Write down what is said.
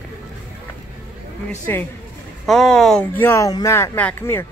Let me see. Oh, yo, Matt, come here.